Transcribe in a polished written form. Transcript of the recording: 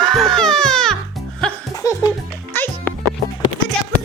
Ay bacaklarım.